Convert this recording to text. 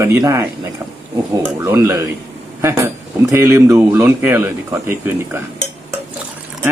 นี้ได้นะครับ โอ้โห ล้นเลย ผมเทลืมดูล้นแก้วเลยดีขอเทคืนดีกว่า